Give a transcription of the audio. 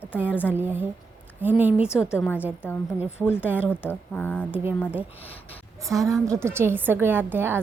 तयार झाली आहे. हे नेहमीच होतं माझ्यात, म्हणजे फूल तयार होतं दिव्यामध्ये. सारामृतचे हे सगळे अध्याय आज.